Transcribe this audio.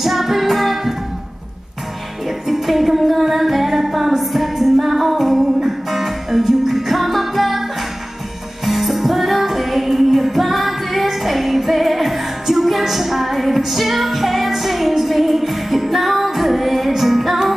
Chopping up. If you think I'm gonna let up, I'm respecting my own. You can call my bluff. So put away your bondage, baby. You can try, but you can't change me. You're no good, you're no.